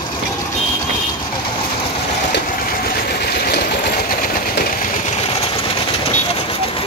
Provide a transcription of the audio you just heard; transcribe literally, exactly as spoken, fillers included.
(no speech)